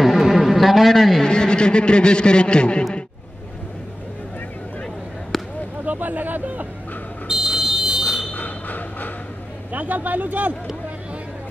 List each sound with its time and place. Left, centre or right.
0.0 s a sound: centre
1.2 s a man's voice: left
5.3 s basketball bounce: centre
5.9 s speech: right
7.2 s smoke detector: centre
8.4 s a sound: left
9.7 s speech: right